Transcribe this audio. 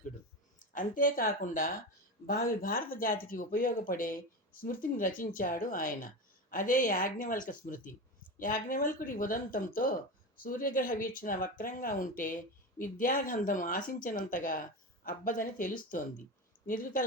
అంతేకాకుండా భావి భారత జాతికి ఉపయోగపడే స్మృతిని రచించాడు ఆయన. అదే యాజ్ఞవల్క స్మృతి. యాజ్ఞవల్కుడి ఉదంతంతో సూర్యగ్రహ వీక్షణ వక్రంగా ఉంటే విద్యాగంధం ఆశించినంతగా అబ్బదని తెలుస్తోంది. నిర్వికల్ప.